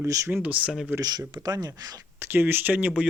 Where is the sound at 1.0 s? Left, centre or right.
Right.